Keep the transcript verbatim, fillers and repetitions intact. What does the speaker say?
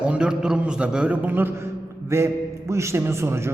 on dört durumumuz da böyle bulunur ve bu işlemin sonucu.